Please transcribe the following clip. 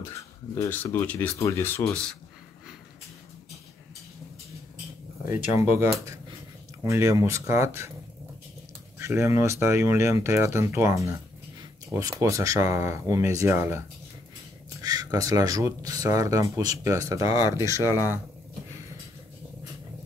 Deci se duce destul de sus. Aici am băgat un lemn uscat și lemnul ăsta e un lemn tăiat în toamnă. O scos așa umezeală. Și ca să-l ajut să ardă am pus și pe ăsta, dar arde și ăla.